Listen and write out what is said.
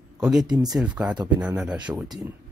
Go get himself caught up in another shooting.